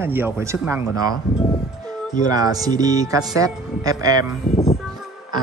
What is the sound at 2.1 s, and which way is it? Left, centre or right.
Speech, centre.